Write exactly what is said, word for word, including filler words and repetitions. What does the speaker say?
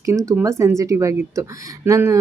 Skin ತುಂಬ sensitive ಆಗಿತ್ತು. ನಾನು.